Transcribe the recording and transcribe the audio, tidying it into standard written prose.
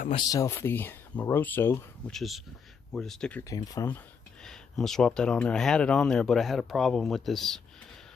Got myself the Moroso, which is where the sticker came from. I'm gonna swap that on there. I had it on there, but I had a problem with this.